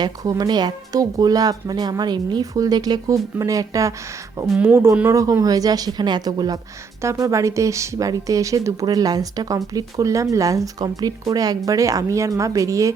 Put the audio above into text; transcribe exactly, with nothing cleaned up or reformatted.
দেখো মানে এত গোলাপ, মানে আমার এমনিই ফুল দেখলে খুব মানে একটা মুড অন্যরকম হয়ে যায়, সেখানে এত গোলাপ। তারপর বাড়িতে এসে বাড়িতে এসে দুপুরের লাঞ্চটা কমপ্লিট করলাম। লাঞ্চ কমপ্লিট করে একবারে আমি আর মা বেরিয়ে।